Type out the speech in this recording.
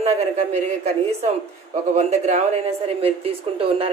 కనుక మీరు కనీసం ఒక 100 గ్రాములైనా సరే మీరు తీసుకుంటూ ఉన్నారు.